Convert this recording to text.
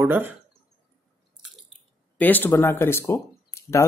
Powder paste बनाकर इसको डाल।